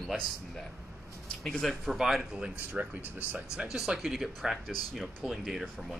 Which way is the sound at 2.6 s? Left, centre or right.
Right.